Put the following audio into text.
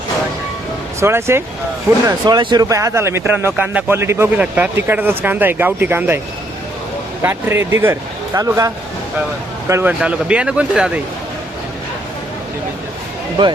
1600 पूर्ण 1600 रुपये हा झाला मित्रांनो कांदा. क्वालिटी बघू शकता, तिकडचाच कांदा आहे, गावठी कांदा आहे. काठरे दिगर, तालुका कळवण तालुका. बियाणं कोणतं दादा हे? बर.